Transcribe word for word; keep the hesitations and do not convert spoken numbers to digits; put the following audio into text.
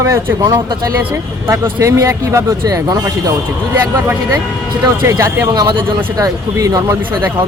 হচ্ছে গণহত্যা চালিয়েছে, তাকে সেমই একইভাবে হচ্ছে গণফাঁসি দেওয়া উচিত। যদি একবার ফাঁসি দেয়, সেটা হচ্ছে এই জাতি এবং আমাদের জন্য সেটা খুবই নর্মাল বিষয় দেখা হবে।